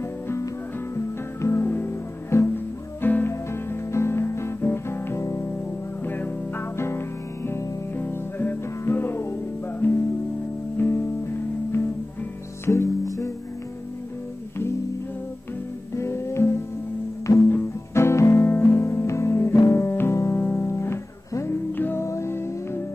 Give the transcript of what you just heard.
Sitting in the heat of the day, enjoying.